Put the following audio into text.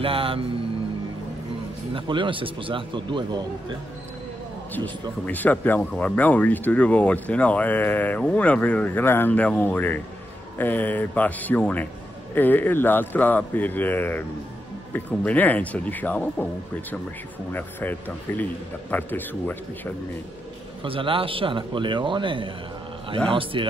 Napoleone si è sposato due volte, giusto? Come sappiamo, come abbiamo visto due volte, no? Una per grande amore, passione, e l'altra per convenienza, diciamo. Comunque insomma ci fu un affetto anche lì, da parte sua specialmente. Cosa lascia Napoleone ai nostri